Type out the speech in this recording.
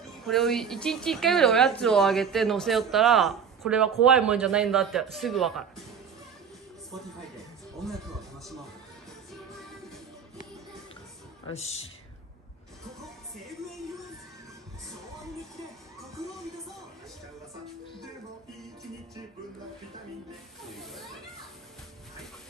これを1日1回ぐらいおやつをあげて乗せよったら、これは怖いもんじゃないんだってすぐわかる。 Spotify で音楽を楽しもう。よし。ここ西武園遊園地、昭和の熱気で心を満たそう。でも一日分のビタミンで。